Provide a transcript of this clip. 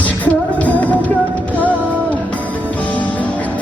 시간은 계속 가니까.